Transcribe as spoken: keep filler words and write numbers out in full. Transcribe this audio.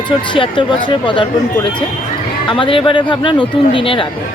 বছর ছিয়াত্তর বছরে পদার্পণ করেছে। আমাদের এবারে ভাবনা নতুন দিনের আলো।